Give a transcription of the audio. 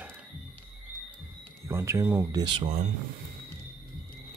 You want to remove this one.